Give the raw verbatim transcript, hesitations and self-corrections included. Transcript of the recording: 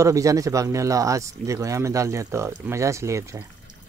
और बीजाने से भागने वाला आज देखो यहाँ में डाल दिया तो मज़ा से ले रहा है।